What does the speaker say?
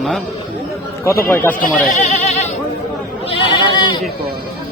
না? কত কয় কাস্টমারে?